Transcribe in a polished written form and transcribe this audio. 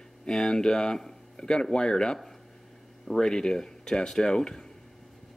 And I've got it wired up, ready to test out.